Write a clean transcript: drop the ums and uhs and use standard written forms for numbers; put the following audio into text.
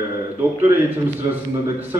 Doktora eğitimi sırasında da kısa